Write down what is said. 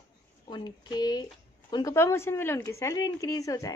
उनको प्रमोशन मिले, उनकी सैलरी इंक्रीज हो जाए।